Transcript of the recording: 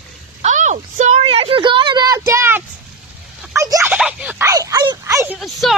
Oh, sorry, I forgot about that. I did. Sorry.